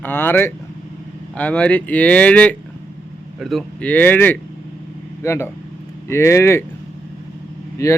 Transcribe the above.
6, അതേമാതിരി 7 എടുത്തു, 7, ഇത് കണ്ടോ, 7.